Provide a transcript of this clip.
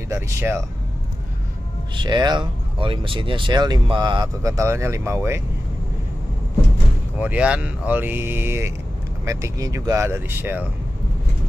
Dari Shell. Shell, oli mesinnya Shell 5, kekentalannya 5W. Kemudian oli maticnya juga dari Shell.